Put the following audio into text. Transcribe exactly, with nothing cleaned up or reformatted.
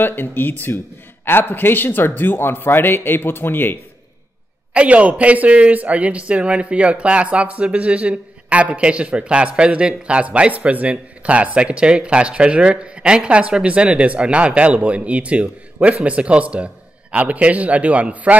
In E two. Applications are due on Friday, April twenty-eighth. Hey yo, Pacers! Are you interested in running for your class officer position? Applications for class president, class vice president, class secretary, class treasurer, and class representatives are now available in E two with Miz Acosta. Applications are due on Friday.